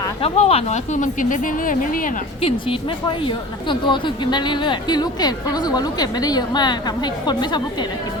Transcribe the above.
แล้วพอหวานน้อยคือมันกินได้เรื่อยๆไม่เลี่ยนอ่ะกลิ่นชีสไม่ค่อยเยอะนะส่วนตัวคือกินได้เรื่อยๆกินลูกเกดก็รู้สึกว่าลูกเกดไม่ได้เยอะมากทำให้คนไม่ชอบลูกเกดอะกิน